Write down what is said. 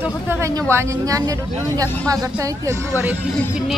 Hordoftoota keenya, waan nyaanne dhudhuun akkuma agartanitti hedduu bareeddii Finfinnee.